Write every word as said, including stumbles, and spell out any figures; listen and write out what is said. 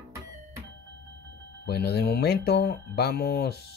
Bueno, de momento vamos.